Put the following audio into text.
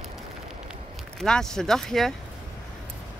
Laatste dagje.